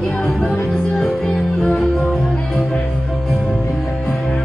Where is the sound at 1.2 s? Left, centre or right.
Left.